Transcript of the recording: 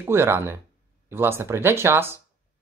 Лікує рани. І, власне, пройде час.